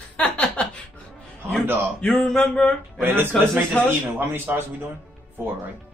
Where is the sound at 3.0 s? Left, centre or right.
Right.